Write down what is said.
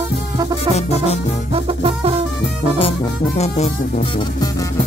(no speech)